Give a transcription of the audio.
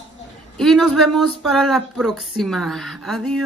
Y nos vemos para la próxima. Adiós.